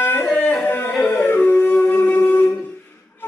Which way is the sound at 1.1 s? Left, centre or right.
Left.